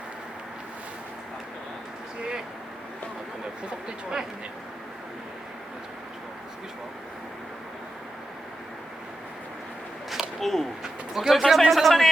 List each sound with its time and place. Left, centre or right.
3.7 s speech: centre
10.1 s a sound: centre
10.8 s speech: centre